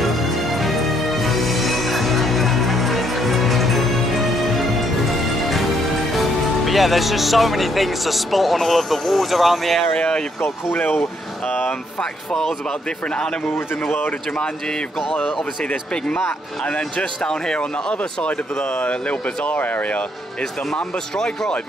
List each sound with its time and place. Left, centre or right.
0.6 s music: centre
6.1 s speech: centre
17.2 s speech: left
18.8 s speech: left
19.5 s speech: left